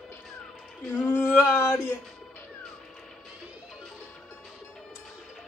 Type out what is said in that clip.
うわー、ありえ。